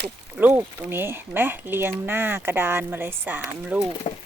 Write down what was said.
ทุกลูกตรงนี้เห็นไหมเรียงหน้ากระดานมาเลย3ลูก